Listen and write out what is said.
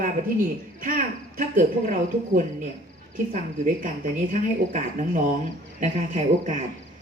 ว่าที่นี่ถ้าเกิดพวกเราทุกคนเนี่ยที่ฟังอยู่ด้วยกันแต่นี้ถ้าให้โอกาสน้องๆนะคะถ่ายโอกาส